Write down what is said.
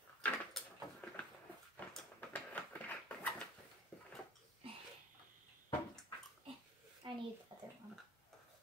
I need the other one.